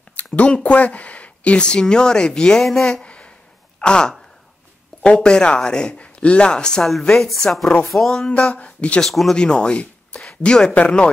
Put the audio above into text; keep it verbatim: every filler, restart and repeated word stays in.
Dunque il Signore viene a operare la salvezza profonda di ciascuno di noi. Dio è per noi.